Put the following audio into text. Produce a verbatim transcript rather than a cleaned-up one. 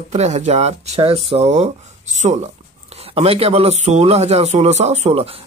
सत्रह हजार छह सौ सोलह। अब मैं क्या बोला, सोलह हजार सोलह सौ सोलह।